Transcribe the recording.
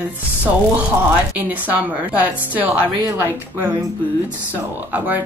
It's so hot in the summer, but still I really like wearing boots, so I wear